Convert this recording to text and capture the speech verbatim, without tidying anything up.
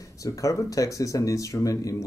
So carbon tax is an instrument in